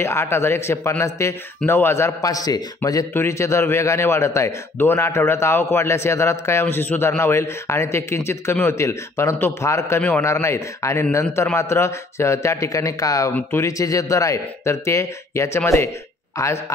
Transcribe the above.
8150 ते 9500, म्हणजे तुरीचे दर वेगाने वाढत आहे. 2 आठवड्यात आवक वाढल्यास या दरात काही अंशी सुधारणा होईल आणि ते किंचित कमी होतील, परंतु फार कमी होणार नाहीत. आणि नंतर मात्र त्या ठिकाणी तुरीचे जे दर आहे तर ते याच्यामध्ये आज.